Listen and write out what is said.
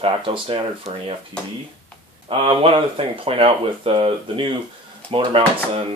Facto standard for any FPV. One other thing to point out with the new motor mounts and